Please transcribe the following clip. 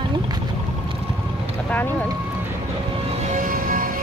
पता नहीं।